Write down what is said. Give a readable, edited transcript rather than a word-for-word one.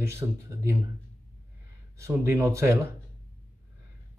Deci sunt din oțel.